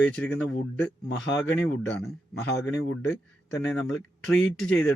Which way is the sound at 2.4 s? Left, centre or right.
Left.